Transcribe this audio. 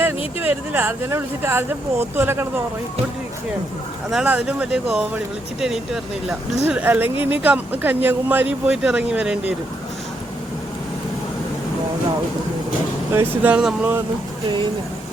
എണീറ്റ് വരുന്നില്ല. അർജുനെ വിളിച്ചിട്ട് അർജുൻ പോത്ത് പോലെ കിടന്ന് ഉറങ്ങിക്കൊണ്ടിരിക്കുകയാണ്. അതാണ് അതിലും വലിയ കോമഡി. വിളിച്ചിട്ട് എണീറ്റ് വരുന്നില്ല. അല്ലെങ്കിൽ ഇനി കന്യാകുമാരി പോയിട്ട് ഇറങ്ങി വരേണ്ടി വരും. ഇതാണ് നമ്മൾ വന്ന ട്രെയിൻ.